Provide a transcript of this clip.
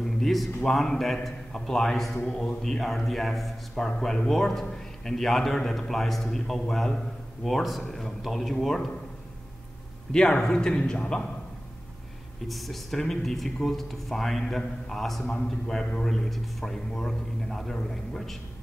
Doing this, one that applies to all the RDF SPARQL world, and the other that applies to the OWL words, ontology world. They are written in Java. It's extremely difficult to find a semantic web related framework in another language.